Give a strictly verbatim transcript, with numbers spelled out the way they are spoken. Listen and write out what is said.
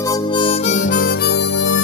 (no speech)